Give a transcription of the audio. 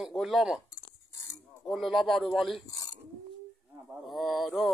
Golle lama. Golle labaɗo wali. Do.